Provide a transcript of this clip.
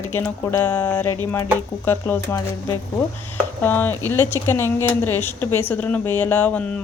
ಅಡುಗೆನೂ ಕೂಡ ರೆಡಿ ಮಾಡಿ cooker close ಮಾಡಿಡಬೇಕು. ಇಲ್ಲೇ ಚಿಕನ್ ಹೆಂಗೆ ಅಂದರೆ ಎಷ್ಟು ಬೇಯಿಸಿದ್ರೂ ಬೇಯಲ್ಲ. ಒಂದು.